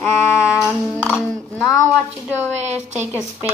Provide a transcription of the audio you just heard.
And now what you do is take a spade.